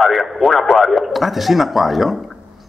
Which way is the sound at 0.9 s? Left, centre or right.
Centre.